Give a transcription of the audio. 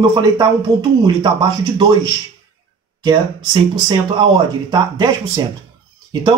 Eu falei, está 1,1, ele está abaixo de 2, que é 100% a odd, ele está 10%. Então,